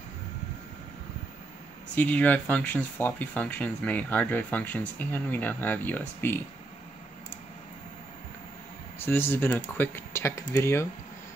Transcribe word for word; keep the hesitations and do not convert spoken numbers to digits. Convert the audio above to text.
C D drive functions, floppy functions, main hard drive functions, and we now have U S B. So this has been a quick tech video.